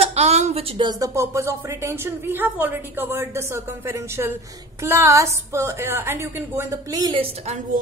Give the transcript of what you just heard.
The arm which does the purpose of retention. We have already covered the circumferential clasp, and you can go in the playlist and